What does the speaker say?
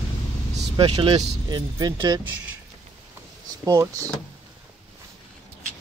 Specialist in vintage sports.